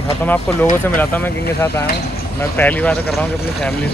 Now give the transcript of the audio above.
हाँ, तो मैं आपको लोगों से मिलाता हूँ, मैं किन के साथ आया हूँ। मैं पहली बार कर रहा हूँ कि अपनी फैमिली।